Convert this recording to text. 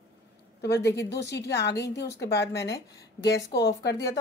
तो बस देखिए 2 सीटियाँ आ गई थी, उसके बाद मैंने गैस को ऑफ कर दिया था।